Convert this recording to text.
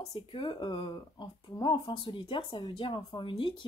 C'est que pour moi, enfant solitaire, ça veut dire enfant unique.